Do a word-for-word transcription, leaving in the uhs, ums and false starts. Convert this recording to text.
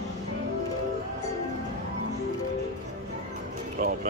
Oh man.